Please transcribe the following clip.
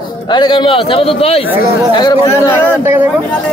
আরে কার মাছ? এবাদত ভাই 1150 টাকা।